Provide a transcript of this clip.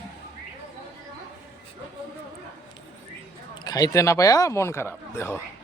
খাইতে না পায়া মন খারাপ দেখো।